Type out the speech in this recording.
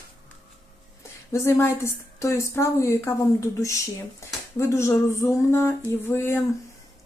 Ви займаєтесь тою справою, яка вам до душі. Ви дуже розумна і ви.